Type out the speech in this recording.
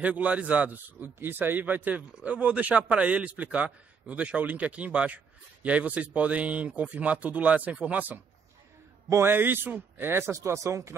Regularizados. Isso aí vai ter, eu vou deixar para ele explicar, eu vou deixar o link aqui embaixo e aí vocês podem confirmar tudo lá essa informação. Bom, é isso, é essa situação que